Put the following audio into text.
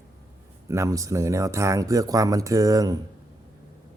นำเสนอแนวทางเพื่อความบันเทิง